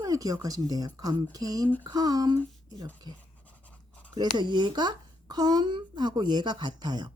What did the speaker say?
을 기억하시면 돼요. come, came, come 이렇게. 그래서 얘가 come 하고 얘가 같아요.